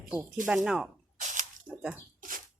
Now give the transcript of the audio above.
ปลูกที่บ้านนอก นะจ๊ะ